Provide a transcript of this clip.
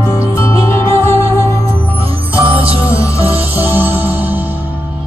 그림이 난 더 좋을 것 같아.